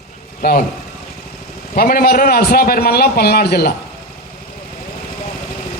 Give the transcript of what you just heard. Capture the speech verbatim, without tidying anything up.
రావాలి. పమిడిమర్రు, నరసరావుపేట మండలం, పల్నాడు జిల్లా.